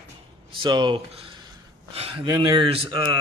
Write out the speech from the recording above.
So then there's